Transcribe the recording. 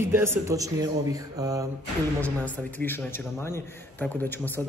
10, točnije ovih, ili možemo ja staviti više, nećega manje, tako da ćemo sad.